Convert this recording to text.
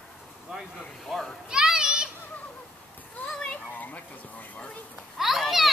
As long as it doesn't bark. Daddy! Well, Nick doesn't really bark. Okay.